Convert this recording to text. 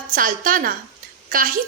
चालताना काही.